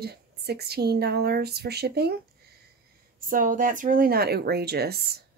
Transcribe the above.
$16 for shipping. So that's really not outrageous.